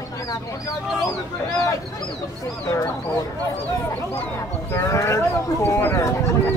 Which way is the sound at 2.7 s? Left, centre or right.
Left.